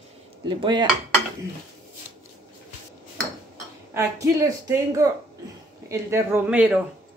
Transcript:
Les voy a... Aquí les tengo el de romero.